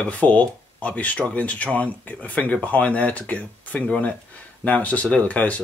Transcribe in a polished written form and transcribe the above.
Before, I'd be struggling to try and get my finger behind there to get a finger on it. Now it's just a little case.